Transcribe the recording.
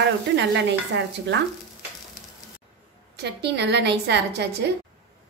ஆற விட்டு நல்லா நைஸாக அரைச்சிக்கலாம். சட்னி நல்லா நைஸாக அரைச்சாச்சு.